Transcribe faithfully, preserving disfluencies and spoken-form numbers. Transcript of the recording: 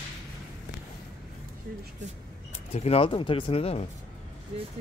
Şey düştü. Tekini aldın mı? Teki sende değil mi?